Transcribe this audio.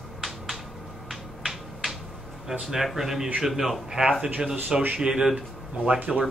That's an acronym you should know. Pathogen-associated molecular